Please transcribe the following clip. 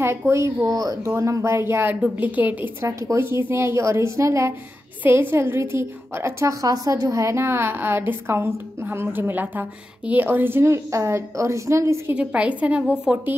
है, कोई वो 2 नंबर या डुप्लीकेट इस तरह की कोई चीज़ नहीं है, ये ओरिजिनल है। सेल चल रही थी और अच्छा खासा जो है ना डिस्काउंट हम मुझे मिला था। ये ओरिजिनल इसकी जो प्राइस है ना वो 40।